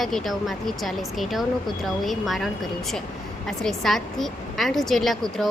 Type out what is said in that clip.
ઘેટાઓમાંથી 40 ઘેટાઓનું કૂતરાઓએ મારણ કર્યું છે. આશરે 7થી 8 જેટલા કૂતરાઓ.